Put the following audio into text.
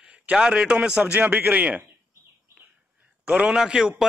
क्या रेटों में सब्जियां बिक रही हैं? कोरोना के ऊपर।